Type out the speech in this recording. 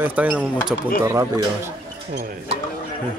Está viendo muchos puntos rápidos.